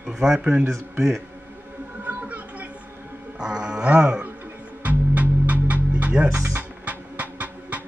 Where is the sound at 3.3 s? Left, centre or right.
Centre.